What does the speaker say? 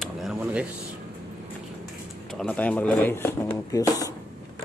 Okay na muna guys. Tsaka na tayo maglagay ng fuse.